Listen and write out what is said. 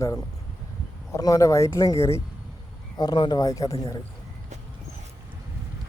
ഒരെണ്ണം അവന്റെ വയറ്റിലും കയറി, ഒരെണ്ണം അവന്റെ വായിക്കകത്തും കയറി.